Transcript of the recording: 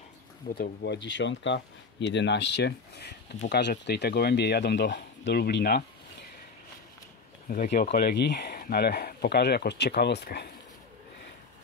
Bo to była dziesiątka, 11. Tu pokażę, tutaj te gołębie jadą do Lublina. Do takiego kolegi, no ale pokażę jako ciekawostkę.